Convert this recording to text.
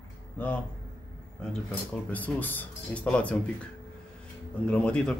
Da, merge pe alcool pe sus, instalația un pic îngrămădită.